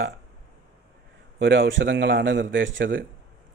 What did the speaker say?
ഒരു ഔഷധങ്ങളാണ് നിർദ്ദേശിച്ചത്.